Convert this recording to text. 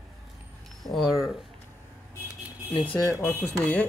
और नीचे और कुछ नहीं है।